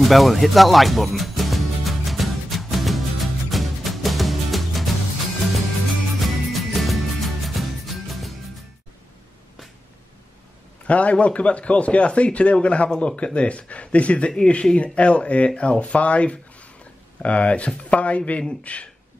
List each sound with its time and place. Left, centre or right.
0.0 s music: centre
10.9 s speech: left